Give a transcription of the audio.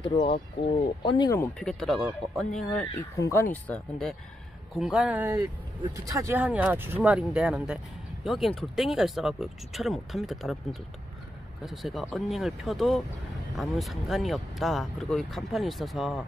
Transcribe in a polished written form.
들어와갖고 어닝을 못 펴겠더라고요. 어닝을 이 공간이 있어요. 근데 공간을 이렇게 차지하냐 주말인데 하는데 여기는 돌덩이가 있어갖고 주차를 못합니다. 다른 분들도. 그래서 제가 어닝을 펴도 아무 상관이 없다. 그리고 이 간판이 있어서.